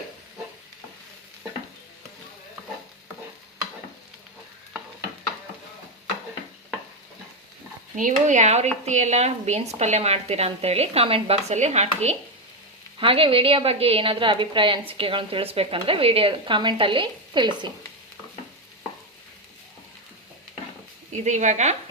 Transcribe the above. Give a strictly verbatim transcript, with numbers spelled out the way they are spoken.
ನೀವು ಯಾವ ರೀತಿ ಎಲ್ಲ ಬೀನ್ಸ್ ಪಲ್ಯ ಮಾಡ್ತೀರಾ ಅಂತೇಳಿ ಕಾಮೆಂಟ್ ಬಾಕ್ಸಲ್ಲಿ ಹಾಕಿ. ಹಾಗೆ ವಿಡಿಯೋ ಬಗ್ಗೆ ಏನಾದರೂ ಅಭಿಪ್ರಾಯ ಅನಿಸಿಕೆಗಳನ್ನು ತಿಳಿಸ್ಬೇಕಂದ್ರೆ ವಿಡಿಯೋ ಕಾಮೆಂಟಲ್ಲಿ ತಿಳಿಸಿ. ಇದು ಇವಾಗ.